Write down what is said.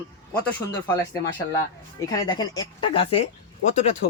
কত সুন্দর ফল আসছে মাশাআল্লাহ। এখানে দেখেন একটা গাছে কতটা থোক।